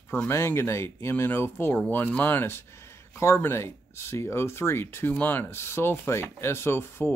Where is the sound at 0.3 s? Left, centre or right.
Left.